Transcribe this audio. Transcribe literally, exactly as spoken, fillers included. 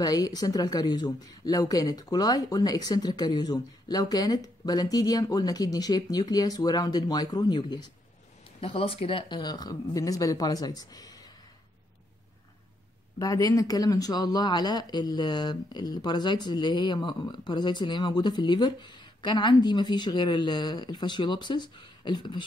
إيه؟ Central karyosome. لو كانت كولاي قلنا eccentric karyosome، لو كانت Balantidium قلنا kidney shape nucleus و rounded micronucleus. ده خلاص كده آه، بالنسبة لل parasites. بعدين نتكلم ان شاء الله على ال parasites اللي هي parasites اللي هي موجودة في ال liver. كان عندي مفيش غير ال Fasciolopsis.